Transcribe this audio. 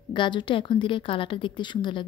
গাজরটা এখন দিলে কালারটা দেখতে সুন্দর লাগবে।